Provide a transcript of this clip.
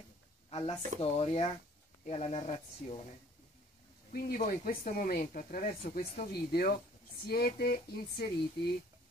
alla storia e alla narrazione. Quindi voi in questo momento, attraverso questo video, siete inseriti.